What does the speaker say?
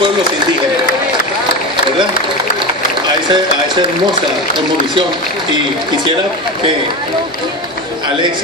Pueblos indígenas, ¿verdad? A esa hermosa cosmovisión. Y quisiera que Alexis.